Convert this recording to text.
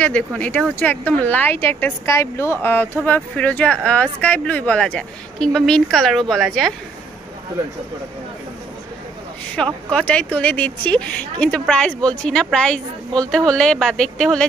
এটা দেখুন, এটা হচ্ছে একদম লাইট একটা স্কাই ব্লু অথবা ফিরোজা স্কাই ব্লুই বলা যায়, কিংবা মিন্ট কালারও বলা যায়। সব কটাই তুলে দিচ্ছি, কিন্তু প্রাইস বলছি না। প্রাইস বলতে হলে বা দেখতে হলে।